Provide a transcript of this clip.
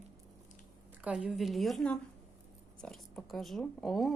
Така ювелірна. Зараз покажу. О,